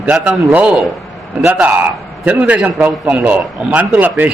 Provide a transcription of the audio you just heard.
గత తెలుగుదేశం ప్రభుత్వంలో మంత్రుల